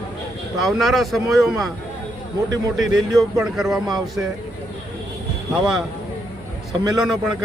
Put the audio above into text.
તો આવનારા સમયોમાં મોટી મોટી રેલીઓ પણ કરવામાં આવશે, આવા સંમેલનો પણ.